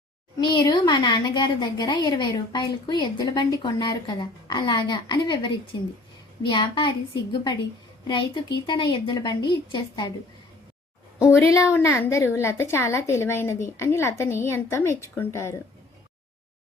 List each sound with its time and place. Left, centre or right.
0.3 s speech: centre
6.5 s speech: centre
8.6 s speech: centre
11.3 s a woman's voice: centre